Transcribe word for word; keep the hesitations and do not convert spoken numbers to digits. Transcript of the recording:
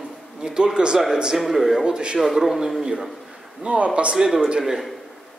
Не только занят землей, а вот еще огромным миром. Ну а последователи